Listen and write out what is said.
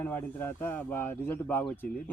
వాడిన తర్వాత రిజల్ట్ బాగా వచ్చింది.